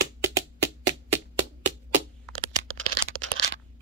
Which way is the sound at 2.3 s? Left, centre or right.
Right.